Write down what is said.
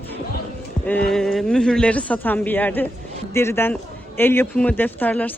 Mühürleri satan bir yerde. Deriden el yapımı defterler.